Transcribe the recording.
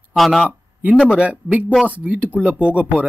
ஆனா இந்த முறை பிக் பாஸ் வீட்டுக்குள்ள போக போற